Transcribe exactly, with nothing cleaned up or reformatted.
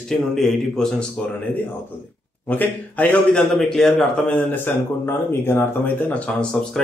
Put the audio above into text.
నుండి eighty percent score అనేది అవుతుంది. Okay, I hope ఇదంతా మీకు క్లియర్గా అర్థమైందనేసి అనుకుంటున్నాను. మీకు అర్థమైతే నా ఛానల్ సబ్స్క్రైబ్.